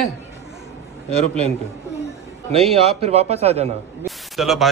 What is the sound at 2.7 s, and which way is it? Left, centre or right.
A man's voice, right.